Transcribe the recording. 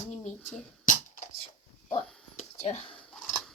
Снимите. О, всё.